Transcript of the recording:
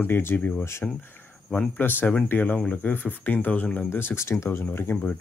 128 GB version. OnePlus 7T எல்லாம் உங்களுக்கு 15,000லேருந்து 16,000 வரைக்கும் போயிட்டு.